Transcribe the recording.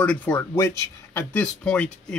For it, which at this point